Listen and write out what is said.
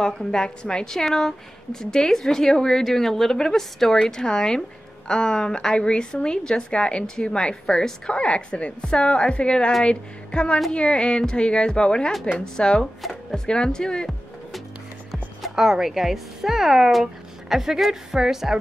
Welcome back to my channel. In today's video, we're doing a little bit of a story time. I recently just got into my first car accident, so I figured I'd come on here and tell you guys about what happened. So let's get on to it. Alright guys, so I figured first I would